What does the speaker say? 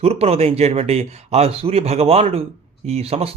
తూర్పున ఉదయించేటువంటి ఆ సూర్య భగవానుడు ఈ సమస్త.